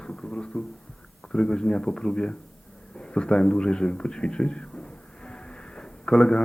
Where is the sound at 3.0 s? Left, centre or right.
Centre.